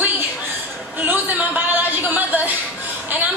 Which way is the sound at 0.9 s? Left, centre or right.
Right.